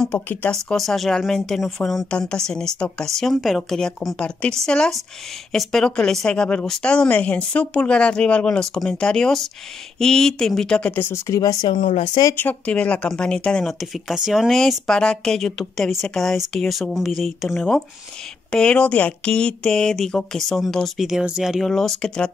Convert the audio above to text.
Poquitas cosas, realmente no fueron tantas en esta ocasión, pero quería compartírselas. Espero que les haya haber gustado. Me dejen su pulgar arriba, algo en los comentarios, y te invito a que te suscribas si aún no lo has hecho, actives la campanita de notificaciones para que YouTube te avise cada vez que yo subo un videito nuevo. Pero de aquí te digo que son dos videos diarios los que trato.